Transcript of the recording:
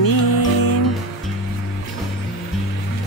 Nin.